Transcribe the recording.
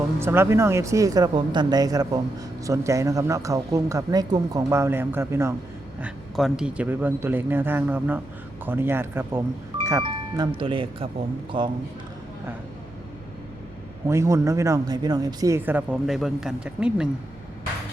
ผมสำหรับพี่น้อง FC ครับผมท่านใดครับผมสนใจนะครับเนาะเข้ากลุ่มครับในกลุ่มของบ่าวแหลมครับพี่น้องอ่ะก่อนที่จะไปเบิ่งตัวเลขแนวทางนะครับเนาะขออนุญาตครับผมครับนำตัวเลขครับผมของ หวยหุ้นเนาะพี่น้องให้พี่น้อง FC ครับผมได้เบิ่งกันจักนิดหนึ่ง